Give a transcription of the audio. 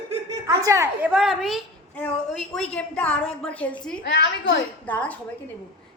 আচ্ছা, এবার আমি ওই গেমটা আরো একবার খেলছি। আমি কই? দাঁড়া, সবাইকে নেবো।